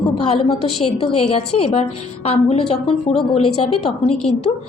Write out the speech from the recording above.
খুব ভালো মতো সেদ্ধ হয়ে গেছে। এবার আমগুলো যখন পুরো গলে যাবে তখনই কিন্তু